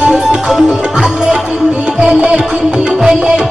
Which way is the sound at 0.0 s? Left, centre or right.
Right.